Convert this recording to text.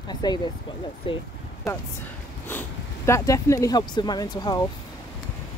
I say this, but let's see. That definitely helps with my mental health.